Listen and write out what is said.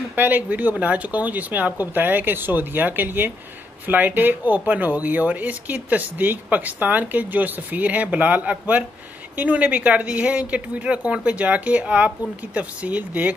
पहले एक वीडियो बना चुका हूं जिसमें आपको बताया है कि सऊदीया के लिए फ़्लाइटें ओपन हो गई और इसकी तस्दीक पाकिस्तान के जो सफ़ीर हैं बिलाल अकबर, इन्होंने भी कर दी है। इनके ट्विटर अकाउंट पे जाके आप उनकी तफसील देख।